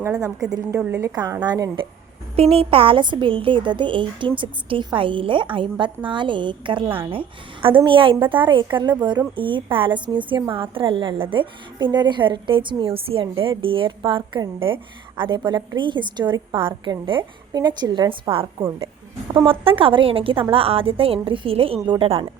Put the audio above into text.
നമുക്ക് ഇതിന്റെ ഉള്ളിൽ കാണാനുണ്ട്. പിന്നെ ഈ പാലസ് ബിൽഡ് ചെയ്തത് 1865 54 ഏക്കറിലാണ്. അതും ഈ 56 ഏക്കറിൽ വെറും ഈ പാലസ് മ്യൂസിയം മാത്രമല്ല ഉള്ളത്. പിന്നെ ഒരു ഹെറിറ്റേജ് മ്യൂസിയം ഉണ്ട്, ഡിയർ പാർക്ക് ഉണ്ട്, അതേപോലെ pre historic park ഉണ്ട്, പിന്നെ ചിൽഡ്രൻസ് പാർക്കും ഉണ്ട്. അപ്പോൾ മൊത്തം കവർ ചെയ്യണമെങ്കിൽ നമ്മൾ ആദ്യത്തെ എൻട്രി ഫീൽ ഇൻക്ലൂഡഡ് ആണ്.